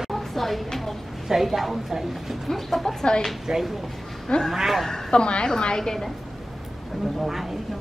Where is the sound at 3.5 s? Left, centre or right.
Right.